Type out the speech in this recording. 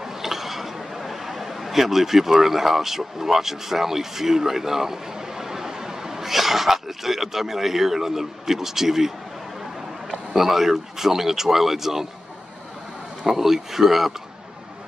I can't believe people are in the house watching Family Feud right now. God, I mean, I hear it on the people's TV. I'm out here filming the Twilight Zone. Holy crap.